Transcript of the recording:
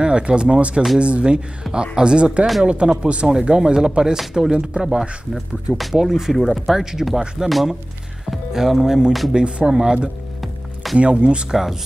Aquelas mamas que às vezes vêm, às vezes até a areola está na posição legal, mas ela parece que está olhando para baixo, né? Porque o polo inferior, a parte de baixo da mama, ela não é muito bem formada em alguns casos.